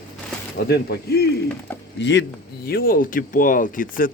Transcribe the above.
Один пакет. Ёлки-палки, це.